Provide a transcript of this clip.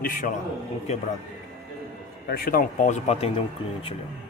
Ixi, olha lá, tudo quebrado. Deixa eu dar um pause pra atender um cliente ali.